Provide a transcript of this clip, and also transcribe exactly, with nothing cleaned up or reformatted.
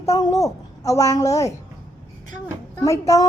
ต้องลูก เอาวางเลย ข้างหลัง ไม่ต้อง